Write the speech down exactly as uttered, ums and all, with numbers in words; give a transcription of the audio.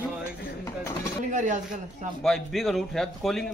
भाई बिगड़ उठ रहा कॉलिंग।